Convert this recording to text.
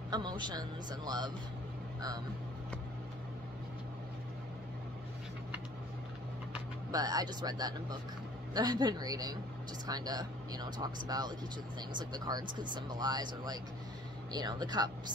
Emotions and love. But I just read that in a book that I've been reading. Just kind of, you know, talks about like each of the things like the cards could symbolize, or like, you know, the cups.